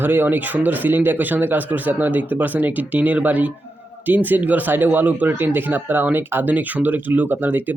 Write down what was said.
ঘরে অনেক সুন্দর সিলিং ডেকোরেশনের কাজ করছে। আপনারা দেখতে পাচ্ছেন একটি টিনের বাড়ি, টিন সেট ঘর, সাইডে ওয়াল, উপরে টিন। দেখেন আপনারা অনেক আধুনিক সুন্দর একটি লুক আপনারা দেখতে।